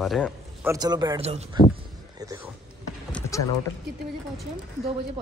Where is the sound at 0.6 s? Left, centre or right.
Centre.